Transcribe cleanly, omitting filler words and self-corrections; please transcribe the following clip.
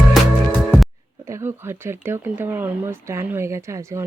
তো দেখো ঘর ঝাড় দেওয়াও কিন্তু আমার অলমোস্ট ডান হয়ে গেছে। আজকে।